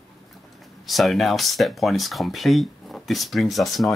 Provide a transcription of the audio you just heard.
So now step one is complete. This brings us